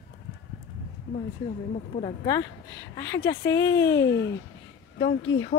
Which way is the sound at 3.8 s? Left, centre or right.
Left.